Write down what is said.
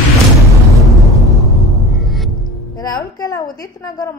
Rourkela Uditnagar.